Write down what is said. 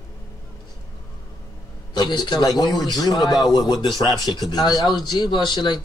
Like when you were dreaming about what this rap shit could be. I was dreaming about shit like